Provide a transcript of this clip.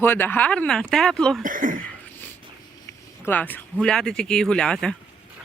Погода гарна, тепло. Клас. Гуляти тільки і гуляти.